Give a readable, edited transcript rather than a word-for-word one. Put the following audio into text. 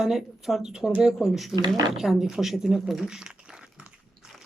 Tane farklı torbaya koymuş bunları. Kendi poşetine koymuş.